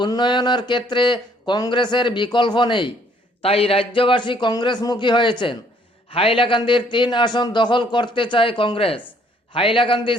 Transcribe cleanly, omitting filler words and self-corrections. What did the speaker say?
উন্নয়নের ক্ষেত্রে কংগ্রেসের বিকল্প নেই, তাই রাজ্যবাসী কংগ্রেসমুখী হয়েছেন। হাইলাকান্দির 3 আসন দখল করতে চায় কংগ্রেস। হাইলাকান্দি।